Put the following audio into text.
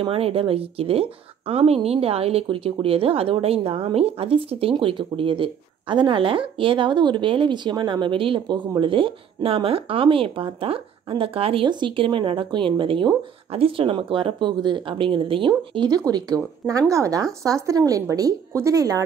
முக்கியமான இடம் வகிக்குது. ஆமை நீண்ட ஆயுளை குறிக்கக்கூடியது. அதோட இந்த ஆமை அதிர்ஷ்டத்தையும் குறிக்கக்கூடியது. அதனால் ஏதாவது ஒரு வேலை விஷயமா நாம் வெளியில் போகும் பொழுது நாம் ஆமையை பார்த்தா அந்த காரியம் சீக்கிரமே நடக்கும் என்பதையும் அதிர்ஷ்டம் நமக்கு வரப்போகுது அப்படிங்கிறதையும் இது குறிக்கும். நான்காவதாக சாஸ்திரங்களின்படி குதிரை.